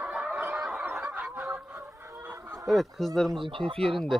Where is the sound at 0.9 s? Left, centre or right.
Centre.